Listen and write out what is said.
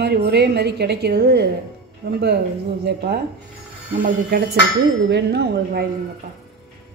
மாதிரி ஒரே மாதிரி கிடைக்கிறது ரொம்ப இதுப்பா நம்மளுக்கு கிடச்சிருக்கு. இது வேணும்னா உங்களுக்கு வாங்கிக்கோங்கப்பா.